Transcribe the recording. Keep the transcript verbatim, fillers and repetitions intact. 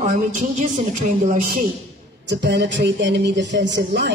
Army changes in a triangular shape to penetrate enemy defensive lines.